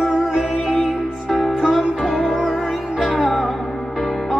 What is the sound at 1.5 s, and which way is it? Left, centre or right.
Music, centre.